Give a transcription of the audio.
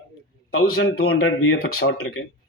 1200 VFX shot இருக்குது.